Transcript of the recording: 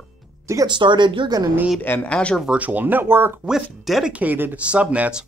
To get started, you're going to need an Azure Virtual Network with dedicated subnets.